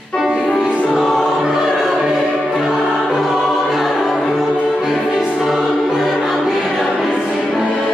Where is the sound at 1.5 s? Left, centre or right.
Centre.